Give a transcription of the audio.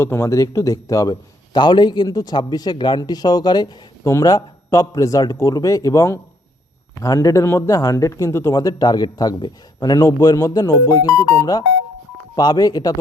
তোমাদের একটু দেখতে হবে। তাহলেই কিন্তু 26-এ গ্যারান্টি সহকারে তোমরা টপ রেজাল্ট করবে এবং 100-এর মধ্যে 100 কিন্তু তোমাদের টার্গেট থাকবে, মানে 90-এর মধ্যে 90 কিন্তু তোমরা পাবে, এটা।